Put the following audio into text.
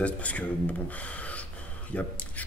Parce que bon, je